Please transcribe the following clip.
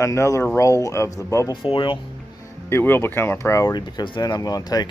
Another roll of the bubble foil, it will become a priority because then I'm going to take